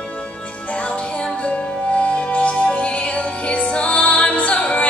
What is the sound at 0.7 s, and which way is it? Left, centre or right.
Music, left.